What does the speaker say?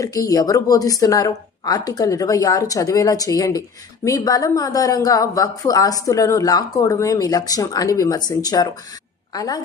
ఎవరు బోధిస్తున్నారు? ఆర్టికల్ 26 చదివేలా చేయండి. మీ బలం ఆధారంగా వక్ఫ్ ఆస్తులను లాక్కోవడమే మీ లక్ష్యం అని విమర్శించారు. అలాగే.